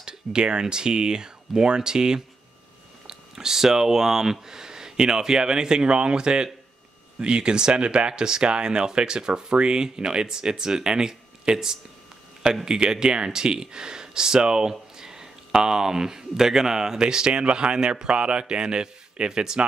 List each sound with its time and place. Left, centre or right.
0.0 s speech: right
8.1 s speech: right